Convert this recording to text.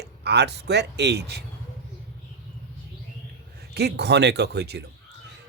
R square H কি ঘন একক হয়েছিল।